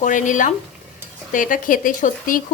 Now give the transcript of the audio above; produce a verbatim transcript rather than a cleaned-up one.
করে নিলাম। তো এটা খেতে সত্যিই খুব।